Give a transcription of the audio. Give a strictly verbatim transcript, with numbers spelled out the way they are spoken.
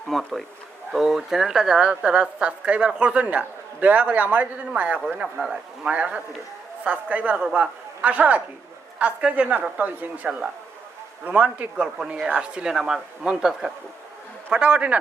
মতোই। তো চ্যানেলটা যারা তারা সাবস্ক্রাইবার করছেন না, দয়া করে আমার যদি মায়া করেন আপনারা, মায়ার খাতিরে সাবস্ক্রাইবার করবা। আশা রাখি আজকের যে নাটকটা হয়েছে ইনশাল্লাহ রোমান্টিক গল্প নিয়ে আসছিলেন আমার মমতাজ কাকু, ফাটাফাটি নাটক।